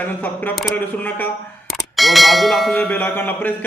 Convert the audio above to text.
Channel subscribe करायला विसरू नका व बाजूला असलेल्या बेल आयकॉनला प्रेस.